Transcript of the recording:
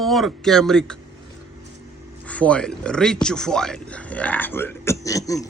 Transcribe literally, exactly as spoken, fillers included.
Cambric foil, rich foil.